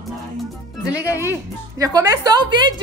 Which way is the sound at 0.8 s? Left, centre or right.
Centre.